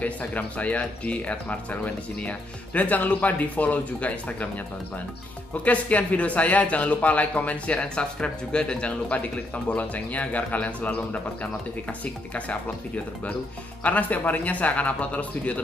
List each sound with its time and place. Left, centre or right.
0.0 s speech: left
5.7 s speech: left